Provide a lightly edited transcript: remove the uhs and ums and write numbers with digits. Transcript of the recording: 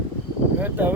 Dauh